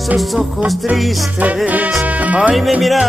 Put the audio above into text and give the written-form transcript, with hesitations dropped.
Sus ojos tristes, ay, me miraban.